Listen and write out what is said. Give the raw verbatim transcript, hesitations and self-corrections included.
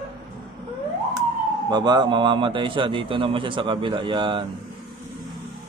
Baba, mamamatay siya. Dito naman siya sa kabila. Yan.